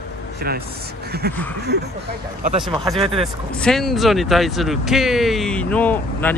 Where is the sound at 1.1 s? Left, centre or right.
Right.